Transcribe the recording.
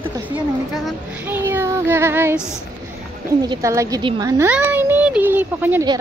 Itu kasihan yang nikahan. Ayo guys. Ini kita lagi di mana ini? Di pokoknya daerah.